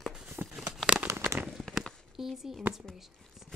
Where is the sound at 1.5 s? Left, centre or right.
Centre.